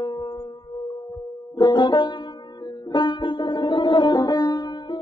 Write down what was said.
(no speech)